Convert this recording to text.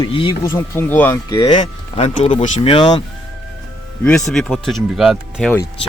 2구 송풍구와 함께 안쪽으로 보시면 USB 포트 준비가 되어 있죠.